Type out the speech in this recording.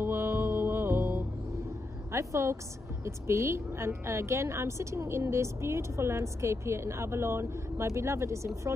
Whoa, whoa. Hi folks, it's Bea, and again I'm sitting in this beautiful landscape here in Avalon. My beloved is in front.